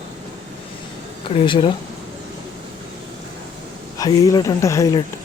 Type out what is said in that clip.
ఇక్కడ చూసారా, హైలైట్ అంటే హైలైట్.